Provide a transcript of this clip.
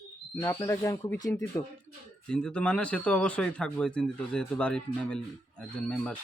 না, আপনারা কি এখন খুবই চিন্তিত? চিন্তিত মানে সে তো অবশ্যই থাকবোই চিন্তিত, যেহেতু বাড়ির ফ্যামিলি একজন মেম্বার।